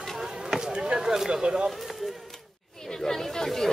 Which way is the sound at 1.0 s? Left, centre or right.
Centre.